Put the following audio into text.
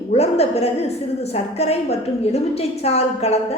உலர்ந்த பிறகு சிறிது சர்க்கரை மற்றும் எலுமிச்சை சாறு கலந்த.